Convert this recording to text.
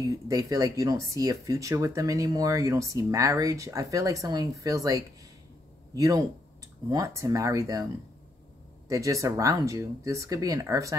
They feel like you don't see a future with them anymore. You don't see marriage. I feel like someone feels like you don't want to marry them. They're just around you. This could be an earth sign.